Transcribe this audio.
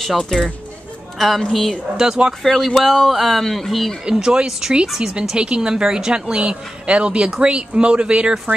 Shelter. He does walk fairly well. He enjoys treats. He's been taking them very gently. It'll be a great motivator for